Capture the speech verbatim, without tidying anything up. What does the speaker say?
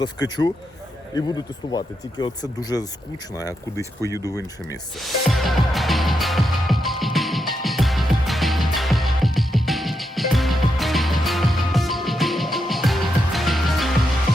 Заскочу і буду тестувати. Тільки оце дуже скучно, я кудись поїду в інше місце.